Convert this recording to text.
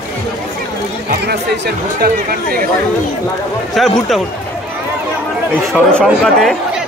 আপনার সেই স্যার ভুট্টার দোকান পেয়ে গেছে। স্যার ভুট্টা এই সরসংখ্যাতে।